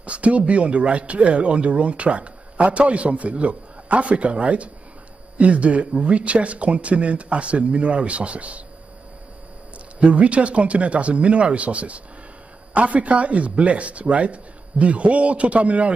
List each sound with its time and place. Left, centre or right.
0.0 s speech: right
9.9 s speech: right